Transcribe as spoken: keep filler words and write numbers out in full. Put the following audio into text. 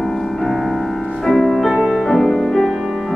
(no speech)